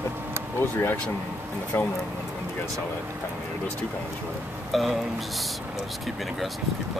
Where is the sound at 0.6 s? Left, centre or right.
Left.